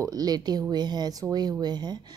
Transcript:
लेटे हुए हैं, सोए हुए हैं।